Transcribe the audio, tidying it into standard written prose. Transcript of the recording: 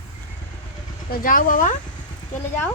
তো যাও বাবা, চলে যাও।